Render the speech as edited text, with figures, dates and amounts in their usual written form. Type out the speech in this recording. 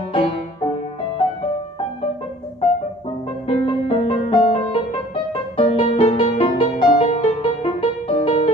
(no speech)